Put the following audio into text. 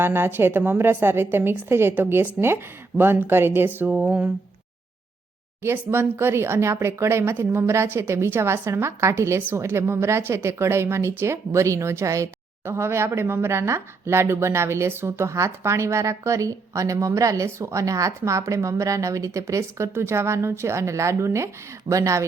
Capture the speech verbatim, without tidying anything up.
છે. તો મમરા સારી રીતે મિક્સ થઈ જાય તો ગેસને બંધ કરી દેશું. ગેસ બંધ કરી અને આપણે કડાઈમાંથી મમરા છે તે બીજા વાસણમાં કાઢી લેશું, એટલે મમરા છે તે કડાઈમાં નીચે બરી ન જાય. તો હવે આપણે મમરાના લાડુ બનાવી લેશું. તો હાથ પાણીવાળા કરી અને મમરા લેશું અને હાથમાં આપણે મમરાને આવી રીતે પ્રેસ કરતું જવાનું છે અને લાડુને બનાવી.